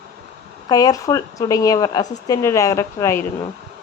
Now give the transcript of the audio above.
കയർഫുൾ തുടങ്ങിയവർ അസിസ്റ്റന്റ് ഡയറക്ടറായിരുന്നു.